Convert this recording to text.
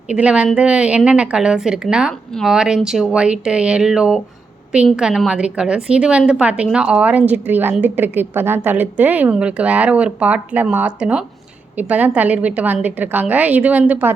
இதில் வந்து என்னென்ன கலர்ஸ் இருக்குன்னா orange, white, yellow, pink அந்த மாதிரி கலர்ஸ். இது வந்து பார்த்திங்கன்னா ஆரஞ்சு ட்ரீ வந்துட்டுருக்கு. இப்போ தான் தழுத்து. இவங்களுக்கு வேறு ஒரு பாட்டில் மாற்றணும். இப்போ தான் தளிர் விட்டு வந்துட்டுருக்காங்க. இது வந்து.